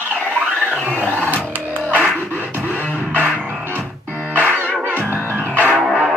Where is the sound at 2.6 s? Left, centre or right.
Right.